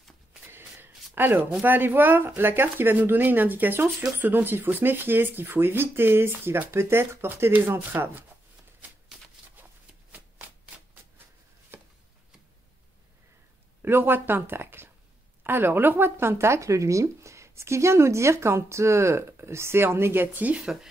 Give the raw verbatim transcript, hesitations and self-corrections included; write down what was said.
Alors, on va aller voir la carte qui va nous donner une indication sur ce dont il faut se méfier, ce qu'il faut éviter, ce qui va peut-être porter des entraves. Le roi de Pentacle. Alors, le roi de Pentacle, lui, ce qui vient nous dire quand euh, c'est en négatif,